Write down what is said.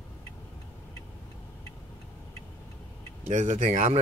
There's the thing. I'm not.